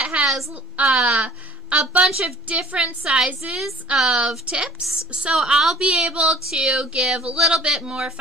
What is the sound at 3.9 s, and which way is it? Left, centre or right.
Speech, centre.